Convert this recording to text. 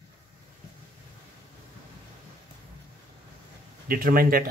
Determine that